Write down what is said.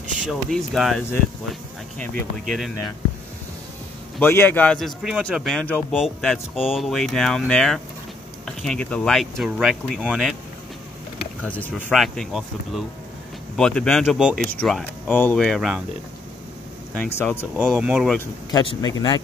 Show these guys it, but I can't be able to get in there. But yeah, guys, it's pretty much a banjo bolt that's all the way down there. I can't get the light directly on it because it's refracting off the blue. But the banjo bolt is dry all the way around it. Thanks out to all our Motorwerks for catching, making that.